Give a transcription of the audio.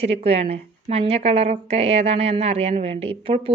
ിരിക്കുകയാണ്, മഞ്ഞ കളറൊക്കെ ഏതാണ് എന്ന് അറിയാൻ വേണ്ടി. ഇപ്പോൾ.